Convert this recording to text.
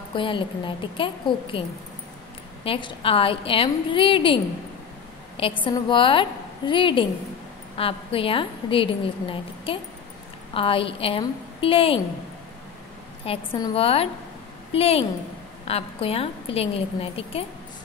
आपको यहाँ लिखना है, ठीक है, cooking. Next, I am reading, action word reading, आपको यहाँ रीडिंग लिखना है, ठीक है। I am playing, action word playing, आपको यहाँ प्लेइंग लिखना है, ठीक है।